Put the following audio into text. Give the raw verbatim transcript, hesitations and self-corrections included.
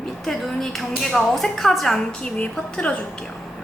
밑에 눈이 경계가 어색하지 않기 위해 퍼트려줄게요.